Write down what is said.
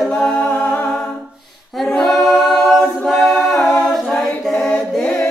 Розважайте.